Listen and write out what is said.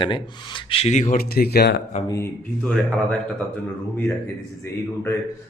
এখানে সিঁড়িঘর থেকে আমি ভিতরে আলাদা একটা তার জন্য রুমই রাখিয়ে দিয়েছি যে এই রুমটায়।